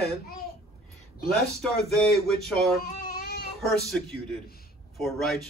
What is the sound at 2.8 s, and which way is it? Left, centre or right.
Baby cry, left.